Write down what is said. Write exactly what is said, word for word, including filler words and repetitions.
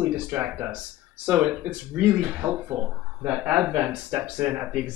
Distract us. So it, it's really helpful that Advent steps in at the